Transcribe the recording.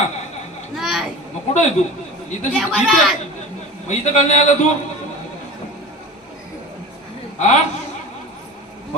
नाही. मग कुठं आहे तू? इथं. इथं मग इथं का नाही आला तू? हा.